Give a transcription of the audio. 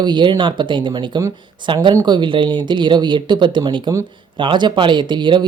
7:45 மணிக்கும், சங்கரன்கோவில் ரயில் நிலையத்தில் இரவு 8:10 மணிக்கும், ராஜபாளையத்தில் இரவு